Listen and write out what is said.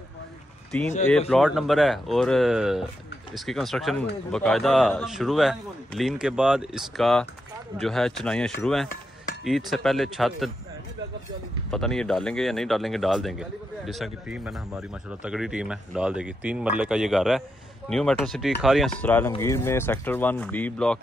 3A plot number है और इसकी कंस्ट्रक्शन बाकायदा शुरू है। लीन के बाद इसका जो है चनाइयाँ शुरू हैं। ईद से पहले छत पता नहीं ये डालेंगे या नहीं डालेंगे, डाल देंगे। जिस तरह की टीम है ना हमारी, माशाल्लाह तगड़ी टीम है, डाल देगी। 3 मरले का ये घर है, new metro city Kharian Sarai Alamgir में, sector 1 B block.